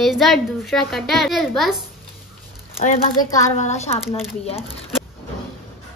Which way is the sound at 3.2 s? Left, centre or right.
Centre.